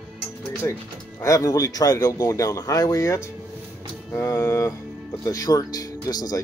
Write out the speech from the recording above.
Like I say, I haven't really tried it out going down the highway yet, but the short distance I